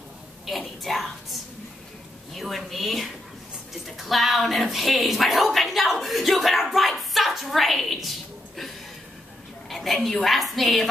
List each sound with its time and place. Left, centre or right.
0.6 s music: centre
2.3 s speech: centre
9.7 s speech: centre